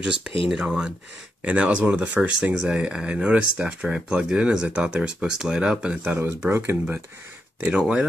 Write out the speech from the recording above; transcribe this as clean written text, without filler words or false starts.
Just painted on. And that was one of the first things I noticed after I plugged it in, is I thought they were supposed to light up and I thought it was broken, but they don't light up.